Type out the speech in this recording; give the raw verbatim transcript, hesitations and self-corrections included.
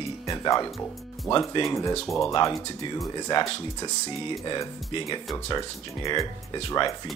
Invaluable. One thing this will allow you to do is actually to see if being a field service engineer is right for you.